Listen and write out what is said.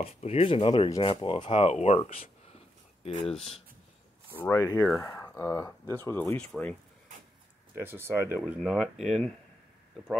But here's another example of how it works, is right here. This was a leaf spring. That's the side that was not in the